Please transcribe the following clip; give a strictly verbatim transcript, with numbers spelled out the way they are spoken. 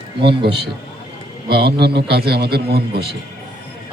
মন বসে বা অন্যান্য কাজে আমাদের মন বসে।